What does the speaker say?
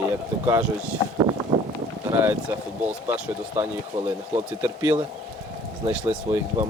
Як то кажуть, грається футбол з першої до останньої хвилини. Хлопці терпіли, знайшли своїх два.